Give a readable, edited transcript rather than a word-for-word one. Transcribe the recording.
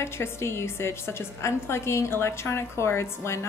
Electricity usage, such as unplugging electronic cords when